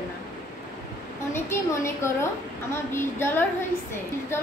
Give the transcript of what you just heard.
না। অনেকেই মনে করো আমার $20 হয়েছে, $20।